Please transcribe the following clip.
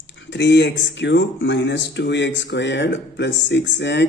3x cube minus 2x squared plus 6x.